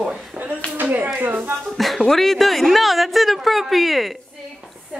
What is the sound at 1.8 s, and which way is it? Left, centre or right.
Speech, centre.